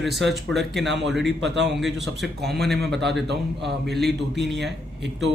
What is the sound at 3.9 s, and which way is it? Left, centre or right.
Speech, centre.